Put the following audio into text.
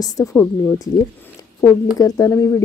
मस्त फोडणी ओतली आहे. फोडणी करताना मी व्हिडिओ.